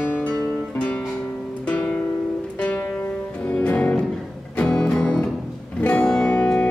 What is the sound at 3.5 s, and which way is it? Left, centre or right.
Music, left.